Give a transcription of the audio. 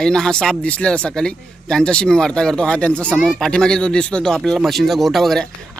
आईना हा साप दिसलेला सकाळी, त्यांच्याशी मी वार्ता करतो. हा त्यांचा समोर पाठीमागे जो दिसतो तो आपल्याला म्हशींचा गोठा वगैरे आहे.